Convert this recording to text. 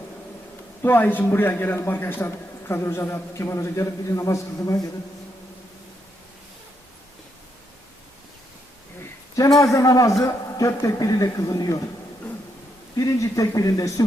Dua için buraya gelelim arkadaşlar. Kadir Hoca ve Kemal Hoca gelin bir namaz kıldırmaya gelin. Cenaze namazı dört tekbir ile kılınıyor. Birinci tekbirinde.